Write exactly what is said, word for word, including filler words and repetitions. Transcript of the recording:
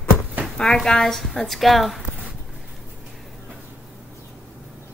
Alright guys, let's go.